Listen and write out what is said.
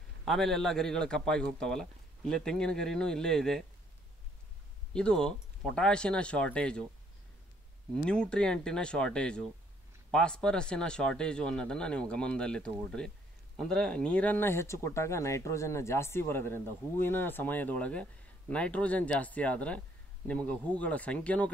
ಆಮೇಲೆ ಎಲ್ಲ ಗರಿಗಳು ಕಪ್ಪಾಗಿ ಹೋಗ್ತಾವಲ್ಲ, ಇಲ್ಲೇ ತೆಂಗಿನ ಗರಿನೂ ಇಲ್ಲೇ ಇದೆ. ಇದು ಪೊಟ್ಯಾಷಿನ ಶಾರ್ಟೇಜು, ನ್ಯೂಟ್ರಿಯೆಂಟಿನ ಶಾರ್ಟೇಜು, ಫಾಸ್ಫರಸ್ಸಿನ ಶಾರ್ಟೇಜು ಅನ್ನೋದನ್ನು ನೀವು ಗಮನದಲ್ಲಿ ತಗೊಳ್ರಿ. ಅಂದರೆ ನೀರನ್ನು ಹೆಚ್ಚು ಕೊಟ್ಟಾಗ ನೈಟ್ರೋಜನ್ನ ಜಾಸ್ತಿ ಬರೋದ್ರಿಂದ ಹೂವಿನ ಸಮಯದೊಳಗೆ ನೈಟ್ರೋಜನ್ ಜಾಸ್ತಿ ಆದರೆ ನಿಮಗೆ ಹೂಗಳ ಸಂಖ್ಯೆನೂ.